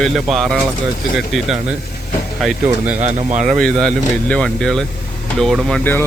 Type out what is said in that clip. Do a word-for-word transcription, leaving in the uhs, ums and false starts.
വലിയ പാറകളൊക്കെ വെച്ച് കെട്ടിയിട്ടാണ് ഹൈറ്റ് കൊടുക്കുന്നത്. കാരണം മഴ പെയ്താലും വലിയ വണ്ടികൾ, ലോഡ് വണ്ടികൾ.